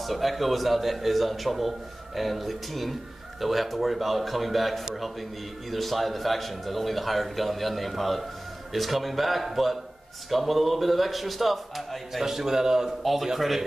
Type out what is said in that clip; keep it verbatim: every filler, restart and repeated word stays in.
So Echo is now is in trouble, and Latine that we have to worry about coming back for helping the either side of the factions, and only the hired gun, the unnamed pilot, is coming back, but Scum with a little bit of extra stuff, I, I, especially with that uh, the all the credit.